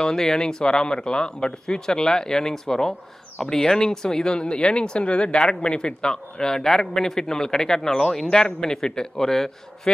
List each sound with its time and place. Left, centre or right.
0.0 s speech: centre